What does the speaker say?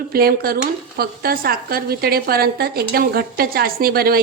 Flame करून फक्त साखर वितळेपर्यंत एकदम घट्ट चाशणी बनवायची.